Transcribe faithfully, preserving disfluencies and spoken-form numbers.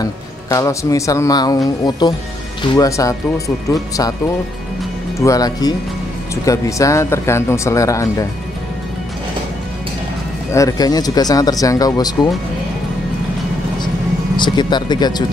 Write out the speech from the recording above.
Kalau semisal mau utuh dua satu sudut satu dua lagi juga bisa, tergantung selera Anda. Harganya juga sangat terjangkau bosku, sekitar tiga juta.